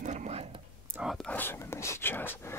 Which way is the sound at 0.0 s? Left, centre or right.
Right.